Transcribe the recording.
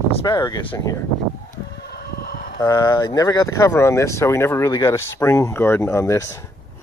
Asparagus in here. I never got the cover on this, so we never really got a spring garden on this.